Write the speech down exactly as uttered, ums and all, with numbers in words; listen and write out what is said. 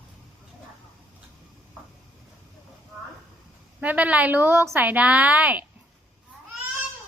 ไม่เป็นไรลูกใส่ได้